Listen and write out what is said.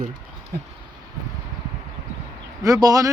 Ve bahane.